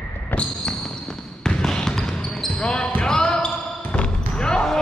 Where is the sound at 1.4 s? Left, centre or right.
Centre.